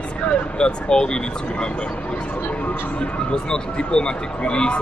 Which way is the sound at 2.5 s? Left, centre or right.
Left.